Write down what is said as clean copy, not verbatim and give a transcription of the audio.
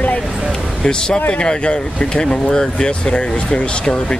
There's something I became aware of yesterday. It was very disturbing.